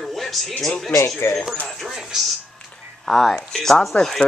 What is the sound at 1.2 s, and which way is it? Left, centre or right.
Speech, left.